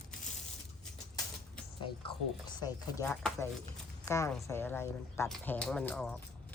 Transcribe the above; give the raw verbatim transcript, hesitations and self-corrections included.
ใส่ขุใส่ขยะใส่ก้างใส่อะไรมันตัดแผงมันออก